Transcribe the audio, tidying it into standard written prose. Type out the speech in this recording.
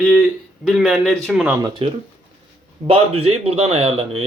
Bilmeyenler için bunu anlatıyorum. Bar düzeyi buradan ayarlanıyor.